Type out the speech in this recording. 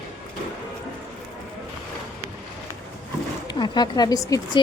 આ ખાખરા બિસ્કિટ છે.